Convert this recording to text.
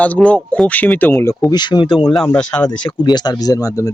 গাছগুলো খুব সীমিত মূল্যে, খুবই সীমিত মূল্যে আমরা সারা দেশে কুরিয়ার সার্ভিসের মাধ্যমে।